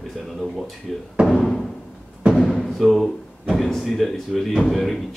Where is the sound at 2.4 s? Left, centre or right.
Centre.